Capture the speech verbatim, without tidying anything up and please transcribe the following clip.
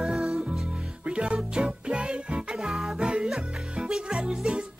We go to play and have a look. With Rosie's.